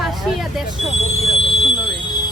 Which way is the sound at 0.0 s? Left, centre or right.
Centre.